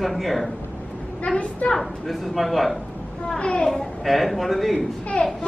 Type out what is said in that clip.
On here? Let me stop. This is my what? Head. Head. What are these? Head.